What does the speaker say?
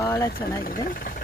ಭಾಳ ಚೆನ್ನಾಗಿದೆ.